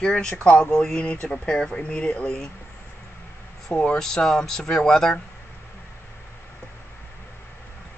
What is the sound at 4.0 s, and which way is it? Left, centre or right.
Speech, centre.